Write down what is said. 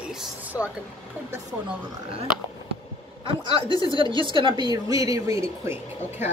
So I can put the phone over there. This is just gonna be really, really quick, okay?